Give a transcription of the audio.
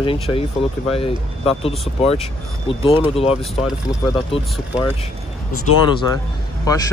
Gente aí falou que vai dar todo o suporte. O dono do Love Story falou que vai dar todo o suporte. Os donos, né?